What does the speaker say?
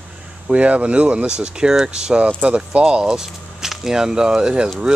We have a new one. This is Carex Feather Falls, and it has